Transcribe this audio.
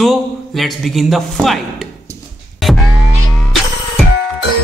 So let's begin the fight.